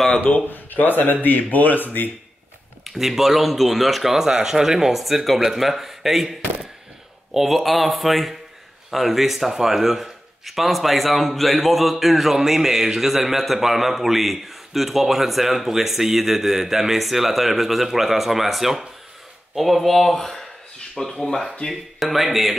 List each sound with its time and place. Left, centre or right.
0.2 s a man's voice: left
2.8 s speech: centre
21.6 s speech: left
22.0 s speech: centre